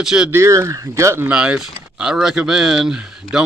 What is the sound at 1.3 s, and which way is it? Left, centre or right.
Speech, centre.